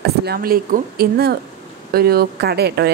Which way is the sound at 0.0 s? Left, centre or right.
Right.